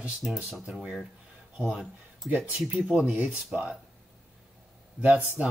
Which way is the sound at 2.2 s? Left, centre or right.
Right.